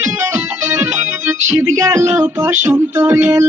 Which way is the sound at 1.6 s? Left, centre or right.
Right.